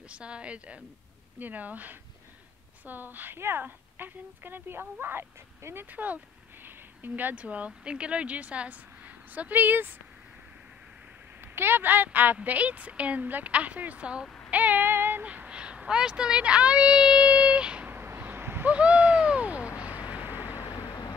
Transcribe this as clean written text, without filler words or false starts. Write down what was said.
The side, and you know, so yeah, everything's gonna be alright, and it will, in God's will. Thank you, Lord Jesus. So please keep that updates and look after yourself. And we're still in the army. Woohoo!